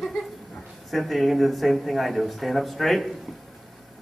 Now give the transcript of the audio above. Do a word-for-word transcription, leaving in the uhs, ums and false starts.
Cynthia, you're gonna do the same thing I do. Stand up straight.